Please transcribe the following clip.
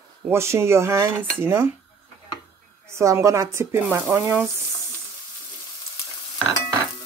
Washing your hands, you know. So I'm gonna tip in my onions.